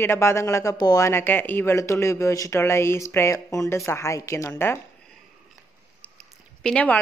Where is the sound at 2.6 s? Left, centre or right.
Left.